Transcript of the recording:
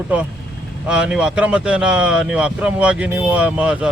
ನೀವು ಅಕ್ರಮತೆನ ನೀವು ಅಕ್ರಮವಾಗಿ ನೀವು.